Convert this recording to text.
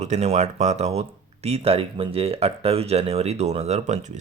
आतुरतेने वाट पाहत आहोत. ती तारीख म्हणजे 28 जानेवारी 2025.